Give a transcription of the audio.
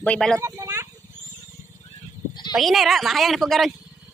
Boy balot. Paghinay ra, mahayang na po garon.